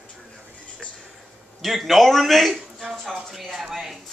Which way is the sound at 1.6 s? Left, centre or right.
Centre.